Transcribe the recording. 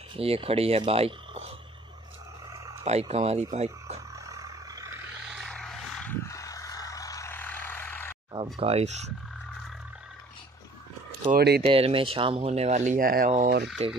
ये खड़ी है बाइक, बाइक हमारी बाइक। अब गाइस थोड़ी देर में शाम होने वाली है और।